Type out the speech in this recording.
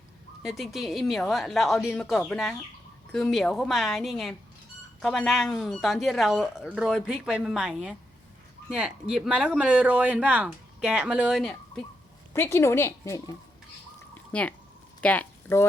เนี่ยจริงๆไอเหมียวอะเราเอาดินมากรบนะ คือเหมียวเข้ามานี่ไง เขามานั่งตอนที่เราโรยพริกไปใหม่ๆไง เนี่ยหยิบมาแล้วก็มาเลยโรยเห็นเปล่าแกะมาเลยเนี่ยพริกขี้หนูเนี่ยนี่ เนี่ยแกะโรย